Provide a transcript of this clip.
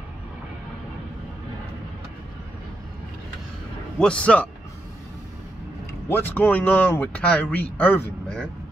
What's up? What's going on with Kyrie Irving, man?